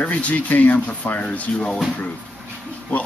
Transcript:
Every GK amplifier is UL approved. Well,